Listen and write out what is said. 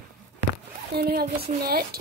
Then we have this net.